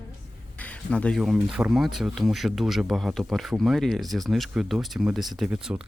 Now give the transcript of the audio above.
Надаю вам інформацію, тому що дуже багато парфумерії зі знижкою до 70%.